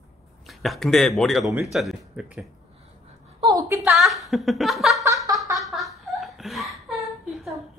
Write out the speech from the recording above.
야, 근데 머리가 너무 일자지, 이렇게. 어, 웃긴다. 진짜.